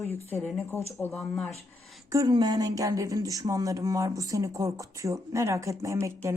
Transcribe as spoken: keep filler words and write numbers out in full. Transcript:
Yükseleni koç olanlar. Görünmeyen engellerin, düşmanların var. Bu seni korkutuyor. Merak etme, emeklerini.